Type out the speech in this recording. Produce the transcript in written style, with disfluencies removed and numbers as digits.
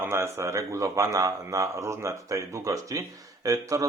Ona jest regulowana na różne tutaj długości. To